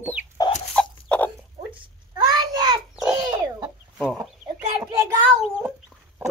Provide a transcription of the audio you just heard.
Olha, tio. Ó. Eu quero pegar um.